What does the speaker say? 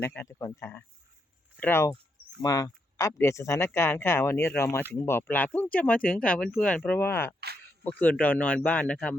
นะคะทุกคนค่ะ เรามาอัปเดตสถานการณ์ค่ะ วันนี้เรามาถึงบ่อปลาเพิ่งจะมาถึงค่ะเพื่อนๆเพราะว่าเมื่อคืนเรานอนบ้านนะคะ